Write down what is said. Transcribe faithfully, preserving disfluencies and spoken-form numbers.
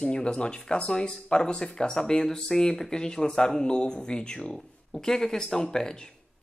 Sininho das notificações para você ficar sabendo sempre que a gente lançar um novo vídeo. O que é que a questão pede?